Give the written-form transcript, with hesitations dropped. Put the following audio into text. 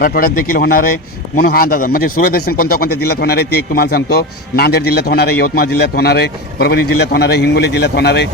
मराठवाड्यात देखील होणार आहे. म्हणून हा अंदाज, म्हणजे सूर्यदर्शन कोणत्या कोणत्या जिल्ह्यात होणार आहे ते एक तुम्हाला सांगतो. नांदेड जिल्ह्यात होणार आहे, यवतमाळ जिल्ह्यात होणार आहे, परभणी जिल्ह्यात होणार आहे, हिंगोली जिल्ह्यात होणार आहे.